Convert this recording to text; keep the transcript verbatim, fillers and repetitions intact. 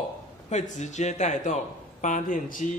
会直接带动发电机。